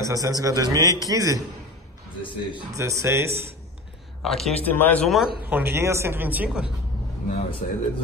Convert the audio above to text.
Essa 150 2015? 16. 16. Aqui a gente tem mais uma, Hondinha 125? Não, essa aí é.